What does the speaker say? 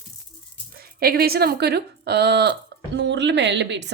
ഏകദേശം നമുക്കൊരു 100-ൽ മേളിൽ ബീഡ്സ്.